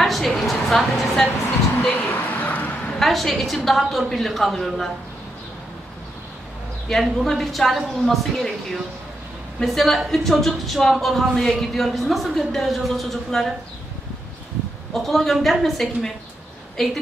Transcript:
Her şey için, sadece servis için değil. Her şey için daha torpilli kalıyorlar. Yani buna bir çare bulunması gerekiyor. Mesela üç çocuk şu an Orhanlı'ya gidiyor. Biz nasıl göndereceğiz o çocukları? Okula göndermesek mi? Eğitim